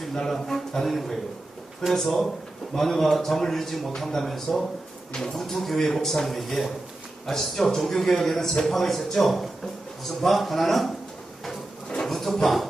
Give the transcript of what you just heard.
날아다니는 거예요. 그래서 마녀가 잠을 이루지 못한다면서 루터 교회 목사님에게, 아시죠? 종교개혁에는 세 파가 있었죠? 무슨 파? 하나는 루터파.